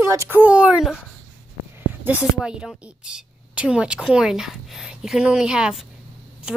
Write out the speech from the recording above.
Much corn! This is why you don't eat too much corn. You can only have